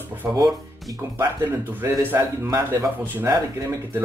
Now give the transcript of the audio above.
Por favor, y compártelo en tus redes, a alguien más le va a funcionar y créeme que te lo